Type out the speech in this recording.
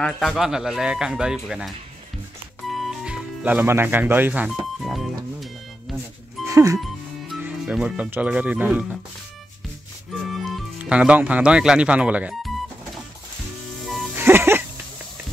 Ta ko-an la le kangdoi pu kana. Lalo manang kangdoi aphan. Remote control gari nang. Phangdong, phangdong ikla ni aphan lo lake.